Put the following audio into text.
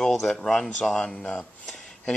That runs on any